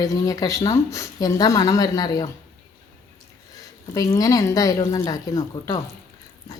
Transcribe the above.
വഴുതനങ്ങ കഷ്ണം എന്താ മണം വരണറിയോ? അപ്പോൾ ഇങ്ങനെ എന്തായാലും ഒന്ന് ഉണ്ടാക്കി നോക്കൂ കേട്ടോ.